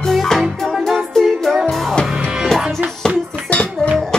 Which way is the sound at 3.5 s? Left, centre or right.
Left.